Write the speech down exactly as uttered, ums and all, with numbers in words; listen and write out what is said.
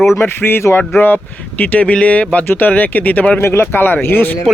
Roll mat, fridge, wardrobe, টি টেবিলে বা জুতার রেখে দিতে পারবেন। এগুলো কালার হিউজ।